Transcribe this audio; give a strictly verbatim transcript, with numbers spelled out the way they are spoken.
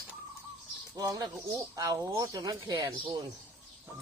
กองแล้วก็อุเอาจนมันแข็งพูน